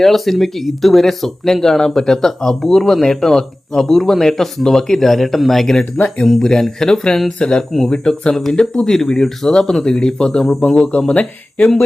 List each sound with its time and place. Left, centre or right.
0.0 s speech: centre; by 11.7 s left